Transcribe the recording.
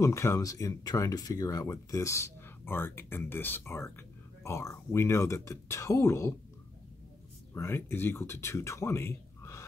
Problem comes in trying to figure out what this arc and this arc are. We know that the total, right, is equal to 220.